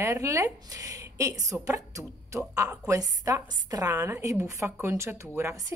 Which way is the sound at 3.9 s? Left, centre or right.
Right.